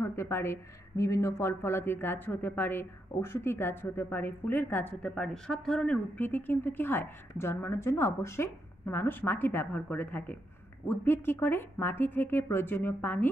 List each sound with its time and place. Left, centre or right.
0.0 s speech: left
5.1 s speech: centre
6.1 s speech: left